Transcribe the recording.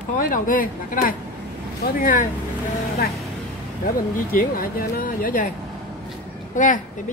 Khối đầu tiên đặt ở đây, khối thứ hai ở đây, để mình di chuyển lại cho nó dễ dàng. Ok, thì bây